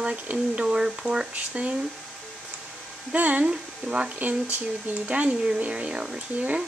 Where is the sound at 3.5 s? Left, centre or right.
Centre.